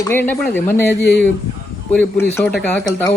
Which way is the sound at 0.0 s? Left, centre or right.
Centre.